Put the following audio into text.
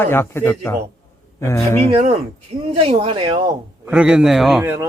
약해졌다. 세지고. 예. 밤이면은 굉장히 환해요. 그러겠네요. 돌리면은.